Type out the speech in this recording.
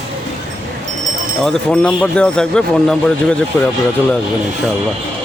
আমাদের phone number দেওয়া থাকবে, ফোন নাম্বারে যোগাযোগ করে আপনারা চলে আসবেন ইনশাআল্লাহ।